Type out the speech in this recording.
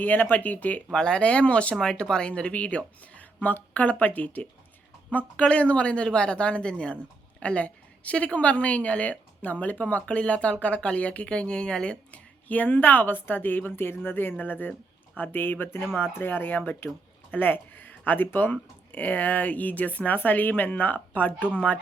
പറ്റിയിട്ട് വളരെ മോശമായിട്ട് പറയുന്നൊരു വീഡിയോ. മക്കളെ പറ്റിയിട്ട്. മക്കൾ എന്ന് പറയുന്നൊരു വരദാനം തന്നെയാണ് അല്ലേ? ശരിക്കും പറഞ്ഞു കഴിഞ്ഞാൽ നമ്മളിപ്പോൾ മക്കളില്ലാത്ത ആൾക്കാരെ കളിയാക്കി കഴിഞ്ഞ് കഴിഞ്ഞാൽ എന്താ അവസ്ഥ ദൈവം തരുന്നത് എന്നുള്ളത് ആ ദൈവത്തിന് മാത്രമേ അറിയാൻ പറ്റൂ അല്ലേ? അതിപ്പം ഈ ജസ്ന സലീം എന്ന.